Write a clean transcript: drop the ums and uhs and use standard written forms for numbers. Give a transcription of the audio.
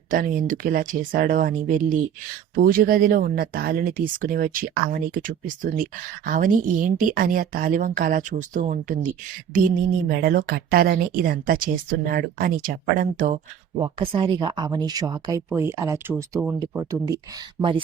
చెప్తాను ఎందుకు ఇలా చేశాడో అని వెళ్ళి పూజ గదిలో ఉన్న తాళిని తీసుకుని వచ్చి అవనికి చూపిస్తుంది. అవని ఏంటి అని ఆ తాళి వంక అలా చూస్తూ ఉంటుంది. దీన్ని నీ మెడలో కట్టాలనే ఇదంతా చేస్తున్నాడు అని చెప్పడంతో ఒక్కసారిగా అవని షాక్ అయిపోయి అలా చూస్తూ ఉండిపోతుంది. మరి.